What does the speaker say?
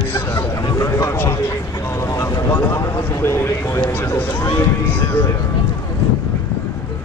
Archie on 104.30.